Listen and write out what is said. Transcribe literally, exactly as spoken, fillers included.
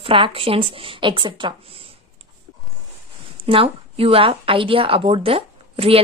Fractions, et cetera. Now you have idea about the real.